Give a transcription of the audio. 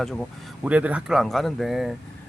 가지고 우리 애들이 학교를 안 가는데.